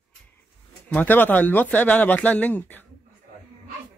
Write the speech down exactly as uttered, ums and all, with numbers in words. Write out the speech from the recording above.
ما هتبعت على الواتساب يعني، ابعت لها ال link.